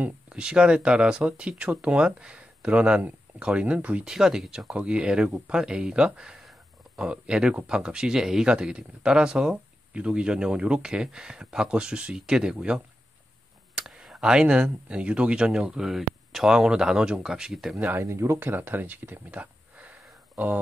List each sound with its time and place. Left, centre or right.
0.0 s speech: centre
4.1 s speech: centre
17.7 s speech: right
18.0 s speech: right
18.4 s speech: right
19.3 s a sound: centre